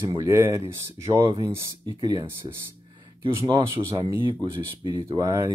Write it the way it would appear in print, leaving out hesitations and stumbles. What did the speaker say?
E mulheres, jovens e crianças. Que os nossos amigos espirituais.